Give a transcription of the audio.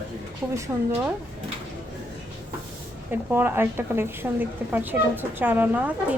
খুবই সুন্দর। এরপর আরেকটা কালেকশন দেখতে পাচ্ছি, এটা হচ্ছে 4 আনা 3।